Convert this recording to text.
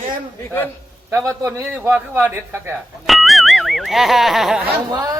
ดีขึ้น แต่ว่าต้นนี้นี่พอคือว่าเด็ดคักแท้ เอามา